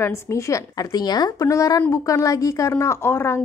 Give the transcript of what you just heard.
Transmission. Artinya, penularan bukan lagi karena orang